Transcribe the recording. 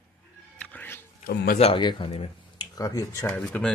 अब मज़ा आ गया खाने में, काफ़ी अच्छा है। अभी तो मैं।